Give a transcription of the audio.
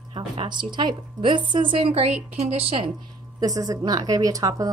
How fast you type. This is in great condition. This is not going to be a top of the